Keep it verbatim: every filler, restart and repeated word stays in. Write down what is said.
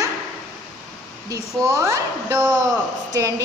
D for dog. Standing.